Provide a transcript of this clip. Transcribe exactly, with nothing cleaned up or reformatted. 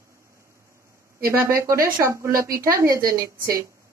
এভাবে করে সবগুলো পিঠা ভেজে নিচ্ছি।